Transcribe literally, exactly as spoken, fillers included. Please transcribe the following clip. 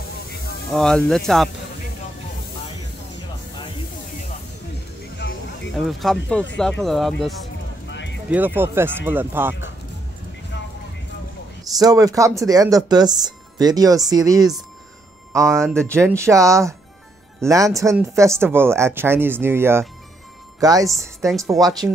All lit up. And we've come full circle around this beautiful festival and park. So we've come to the end of this video series on the Jinsha Lantern Festival at Chinese New Year. Guys, thanks for watching.